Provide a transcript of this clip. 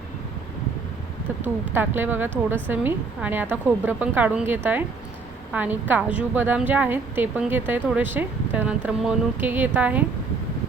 तर तूप टाकले बघा थोडंसं मी आणि आता खोबरं पण काढून घेत आहे आणि काजू बदाम जे आहेत ते पण घेत आहे थोडेसे. त्यानंतर मनुके घेत आहे.